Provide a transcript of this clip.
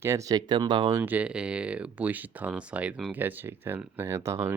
Gerçekten daha önce bu işi tanısaydım, gerçekten daha